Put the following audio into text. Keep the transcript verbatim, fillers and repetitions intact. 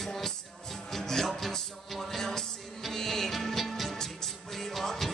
For himself, helping someone else in need. He takes away our